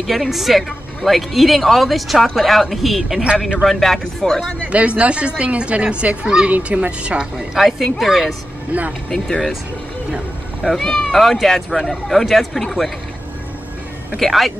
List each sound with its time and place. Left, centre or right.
0.0 s speech: centre
4.6 s speech: right
7.5 s speech: centre
10.6 s speech: centre
14.1 s speech: centre